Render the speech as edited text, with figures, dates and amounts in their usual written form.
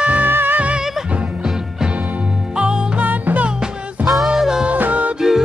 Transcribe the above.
All I know is I love you.